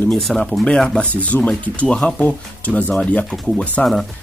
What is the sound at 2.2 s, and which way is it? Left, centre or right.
Speech, left.